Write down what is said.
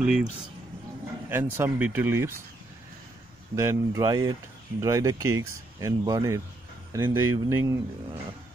Leaves and some betel leaves, then dry it, dry the cakes and burn it, and in the evening.